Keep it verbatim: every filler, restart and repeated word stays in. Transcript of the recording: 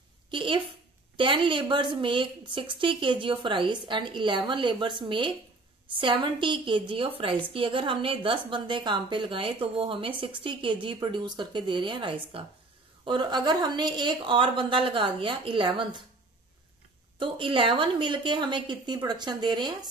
कि if ten labours make sixty K G of rice and eleven labours make seventy K G of rice, की अगर हमने दस बंदे काम पे लगाए तो वो हमें sixty KG produce करके दे रहे हैं राइस का, और अगर हमने एक और बंदा लगा दिया इलेवेंथ, तो इलेवन मिलके हमें कितनी प्रोडक्शन दे रहे हैं?